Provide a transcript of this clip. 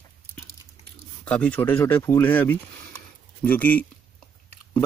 काफ़ी छोटे छोटे फूल हैं अभी, जो कि।